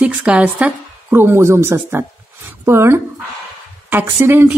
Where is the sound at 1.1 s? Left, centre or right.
Right.